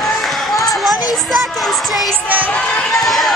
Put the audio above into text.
20 seconds, Jason.